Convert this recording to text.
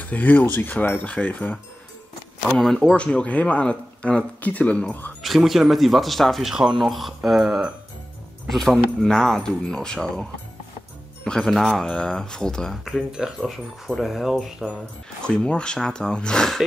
Heel ziek geluid te geven. Oh, maar mijn oor is nu ook helemaal aan het kietelen nog. Misschien moet je dan met die wattenstaafjes gewoon nog een soort van nadoen of zo. Nog even na frotten. Klinkt echt alsof ik voor de hel sta. Goedemorgen, Satan.